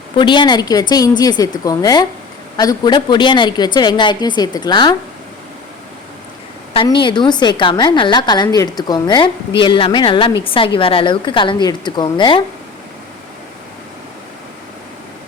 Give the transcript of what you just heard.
பொடியாக நறுக்கி வச்ச இஞ்சியை சேர்த்துக்கோங்க. அது கூட பொடியாக நறுக்கி வச்ச வெங்காயத்தையும் சேர்த்துக்கலாம். தண்ணி எதுவும் சேர்க்காம நல்லா கலந்து எடுத்துக்கோங்க. இது எல்லாமே நல்லா மிக்ஸ் ஆகி வர அளவுக்கு கலந்து எடுத்துக்கோங்க.